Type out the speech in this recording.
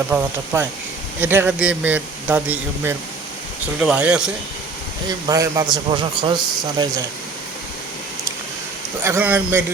5,000 টাকা পায়। এ টাকা দিয়ে মেয়ের দাদি, মেয়ের ছোটো ভাই আছে, এই ভাইয়ের মাদ্রাসা পড়াশোনার খরচ চালাই যায়। তো এখন অনেক মেয়ে।